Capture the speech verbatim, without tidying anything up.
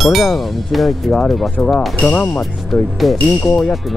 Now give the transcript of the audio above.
これらの道の駅がある場所が鋸南町といって、人口約